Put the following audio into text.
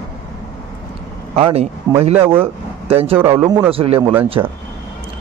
आणि महिला व त्यांच्यावर अवलंबून असलेल्या मुलांच्या.